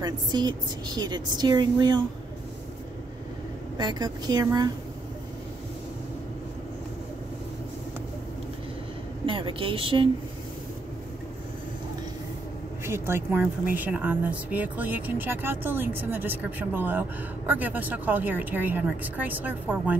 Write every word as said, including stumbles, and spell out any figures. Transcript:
Front seats, heated steering wheel, backup camera, navigation. If you'd like more information on this vehicle, you can check out the links in the description below or give us a call here at Terry Henricks Chrysler, four one.